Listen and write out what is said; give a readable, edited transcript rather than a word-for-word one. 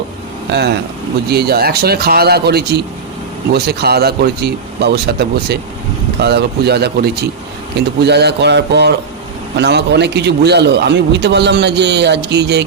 হ্যাঁ, বুঝিয়ে যা একসঙ্গে খাওয়া দাওয়া করেছি, বসে খাওয়া দাওয়া করেছি, বাবুর সাথে বসে খাওয়া দাওয়া করে পূজা আজা করেছি। কিন্তু পূজা আজা করার পর মানে আমাকে অনেক কিছু বোঝালো, আমি বুঝতে পারলাম না যে আজকে যে।